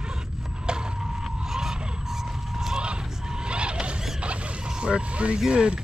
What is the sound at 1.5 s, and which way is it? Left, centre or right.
Vehicle, centre.